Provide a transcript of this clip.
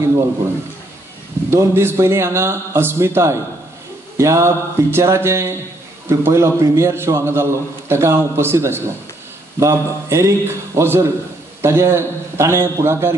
Involve करून. 2 दीस पयलीं हांगा अस्मिताय ह्या पिक्चराचें पयलो प्रिमियर शो हांगा जाल्लो, ताका हांव उपस्थीत आशिल्लो. बाब एरीक ओजर ताणें फुडाकार.